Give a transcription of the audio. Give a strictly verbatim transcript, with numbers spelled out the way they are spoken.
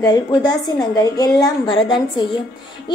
உதாசீனங்கள் எல்லாம் வரதான் செய்யும்.